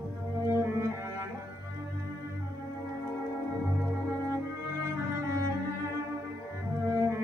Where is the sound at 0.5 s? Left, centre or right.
Right.